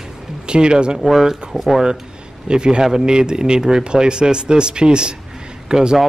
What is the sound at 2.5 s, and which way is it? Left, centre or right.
Speech, right.